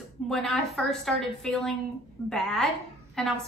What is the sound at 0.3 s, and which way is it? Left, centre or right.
A woman's voice, centre.